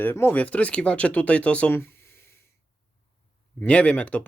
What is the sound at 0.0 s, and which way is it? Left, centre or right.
Speech, left.